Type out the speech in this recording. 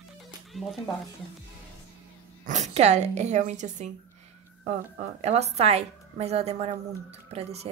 Bota embaixo. Cara, é realmente assim. Ó, ó. Ela sai, mas ela demora muito pra descer.